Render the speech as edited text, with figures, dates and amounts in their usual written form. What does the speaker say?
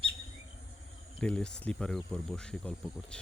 রেলের স্লিপারের উপর বসে গল্প করছে।